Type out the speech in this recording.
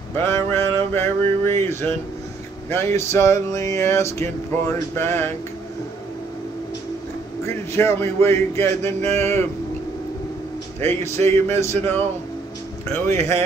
But I ran of every reason. Now you're suddenly asking for it back. Could you tell me where you get the nerve? That you say you miss it all? And we had.